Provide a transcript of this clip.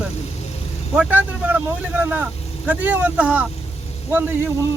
ಕೋಟ್ಯಾಂತರ ರೂಪಾಯಿಗಳ ಮೌಲ್ಯಗಳನ್ನು ಕದಿಯುವಂತಹ ಒಂದು ಈ.